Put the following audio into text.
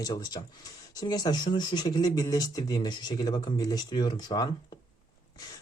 Çalışacağım. Şimdi gençler, şunu şu şekilde birleştirdiğimde, şu şekilde bakın birleştiriyorum şu an.